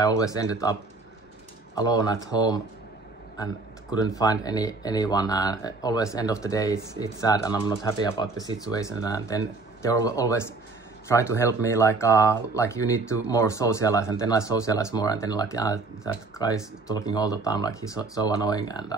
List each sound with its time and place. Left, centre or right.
0.0 s speech: centre
1.8 s speech: centre
3.9 s speech: centre